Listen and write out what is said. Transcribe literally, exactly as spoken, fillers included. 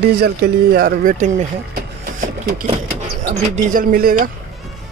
Diesel के लिए यार वेटिंग में है, क्योंकि अभी डीजल मिलेगा।